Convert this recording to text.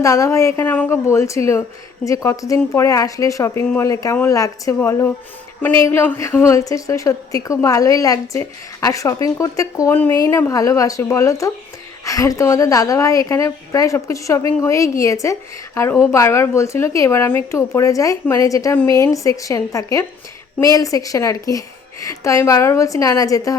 দাদাভাই এখানে আমাকে বলছিল যে কতদিন পরে আসলে শপিং মলে, কেমন লাগছে বলো, মানে এগুলো আমাকে বলছে। তো সত্যি খুব ভালোই লাগছে। আর শপিং করতে কোন মেয়েই না ভালোবাসে বলো তো। আর তোমাদের দাদাভাই এখানে প্রায় সব কিছু শপিং হয়েই গিয়েছে। আর ও বারবার বলছিল কি এবার আমি একটু ওপরে যাই, মানে যেটা মেন সেকশন থাকে, মেল সেকশন আর কি। তো আমি বারবার বলছি না না যেতে হবে।